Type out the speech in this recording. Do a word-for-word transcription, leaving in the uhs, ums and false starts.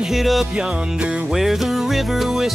Hid up yonder where the river whispers.